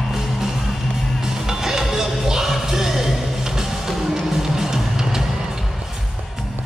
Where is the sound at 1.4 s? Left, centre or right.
Centre.